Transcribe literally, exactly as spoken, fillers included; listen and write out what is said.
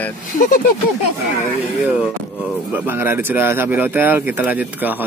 Ayo, Bang Radit sudah sampai di hotel, kita lanjut ke hotel.